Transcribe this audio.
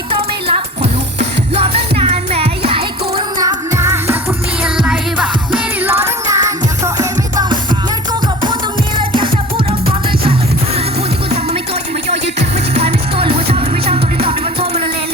ก็ไม่รับขนลุกรอตั้งนานแหมอย่าให้กูต้องนับนะแล้วคุณมีอะไรปะไม่ได้รอตั้งนานเดี๋ยวตัวเองไม่ต้องงั้นกูขอพูดตรงนี้เลยอยากจะพูดเอาความเลยชัดพูดที่กูทำมันไม่โกยอย่ามาโยยึดจับไม่ใช่ควายไม่ใช่ตัวหรือว่าชอบหรือไม่ชอบตัวที่ตอบในวันโทษมันละเล